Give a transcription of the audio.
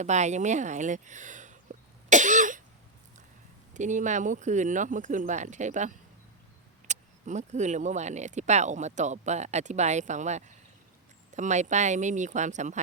บายยังไม่หายเลย ทีนี้มาเมื่อคืนเนาะเมื่อคืนบานใช่ปะ เมื่อคืนหรือเมื่อวานเนี่ยที่ป้าออกมาตอบว่าอธิบายให้ฟังว่า ทำไมป้าไม่มีความสัมพันธ์